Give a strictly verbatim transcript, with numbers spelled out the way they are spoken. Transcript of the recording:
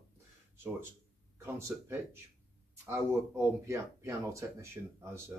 So it's concert pitch. Our own piano technician has uh,